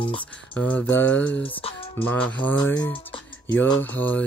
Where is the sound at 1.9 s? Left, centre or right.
Centre.